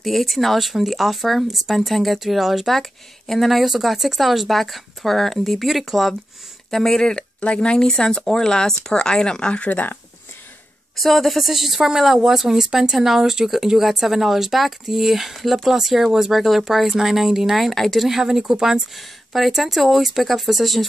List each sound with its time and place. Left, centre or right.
0.0 s speech: centre
6.7 s speech: centre
9.7 s speech: left
11.0 s speech: centre
18.0 s speech: centre